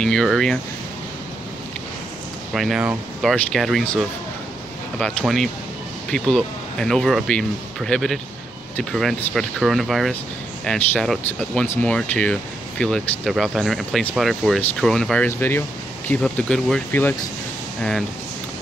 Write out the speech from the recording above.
In your area. Right now, large gatherings of about 20 people and over are being prohibited to prevent the spread of coronavirus. And shout out once more to Felix, the Route Finder and Planespotter, for his coronavirus video. Keep up the good work, Felix. And